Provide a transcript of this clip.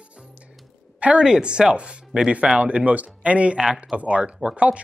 Parody itself may be found in most any act of art or culture.